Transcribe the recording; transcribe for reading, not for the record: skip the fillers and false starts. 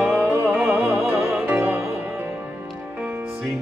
Sing.